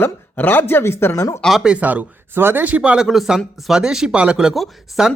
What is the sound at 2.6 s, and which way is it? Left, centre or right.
Speech, right.